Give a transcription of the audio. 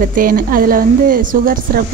தேன், அதில் வந்து sugar syrup.